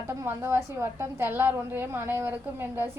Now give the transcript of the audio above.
வந்தவாசி வட்டம் தெள்ளார் ஒன்றியம் அனைவருக்கும் என்.